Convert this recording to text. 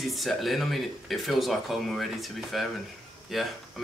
Easy to settle in. I mean, it feels like home already, to be fair, and yeah, I